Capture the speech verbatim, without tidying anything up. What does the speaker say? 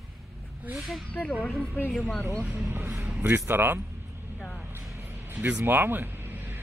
Кушать пироженку или мороженку. В ресторан? Да. Без мамы?